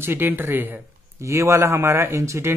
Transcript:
Incident ray है, ये वाला हमारा इंसिडेंट।